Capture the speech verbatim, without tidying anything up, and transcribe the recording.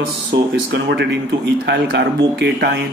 So it's converted into ethyl carbocation.